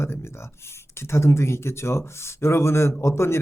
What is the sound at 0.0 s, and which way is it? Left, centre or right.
Speech, left.